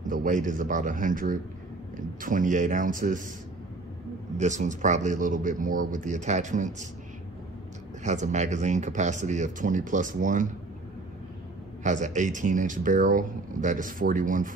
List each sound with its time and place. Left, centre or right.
0.0 s speech: right
4.4 s speech: right
8.0 s speech: right
11.8 s speech: right